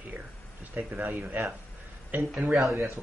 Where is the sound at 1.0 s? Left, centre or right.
Right.